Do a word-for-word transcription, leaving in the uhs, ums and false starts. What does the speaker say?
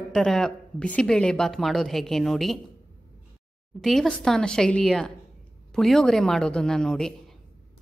ಭಟ್ಟರ ಬಿಸಿಬೇಳೆ ಬಾತ್ ಮಾಡೋದು ಹೇಗೆ ನೋಡಿ. ದೇವಸ್ಥಾನ ಶೈಲಿಯ ಪುಳಿಯೋಗರೆ ಮಾಡೋದನ್ನು ನೋಡಿ.